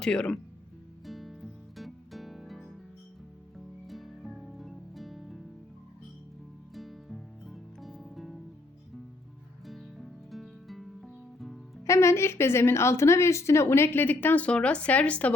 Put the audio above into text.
Atıyorum. Hemen ilk bezemin altına ve üstüne un ekledikten sonra servis tabağı.